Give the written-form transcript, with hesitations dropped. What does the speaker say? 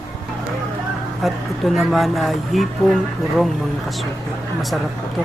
At ito naman ay hipong urong mga kasuki. Masarap ito.